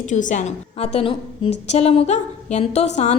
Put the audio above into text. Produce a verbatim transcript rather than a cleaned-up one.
చూశాను. అతను నిశ్చలముగా ఎంతో.